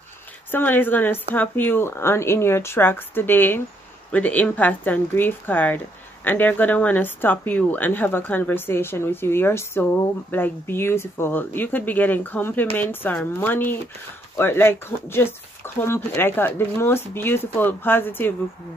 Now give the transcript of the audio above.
Someone is going to stop you on in your tracks today with the impasse and grief card, and they're going to want to stop you and have a conversation with you. You're so like beautiful. You could be getting compliments or money or like just the most beautiful, positive